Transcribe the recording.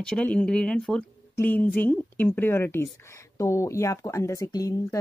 Natural ingredient for cleansing impurities, तो ये आपको अंदर से क्लीन।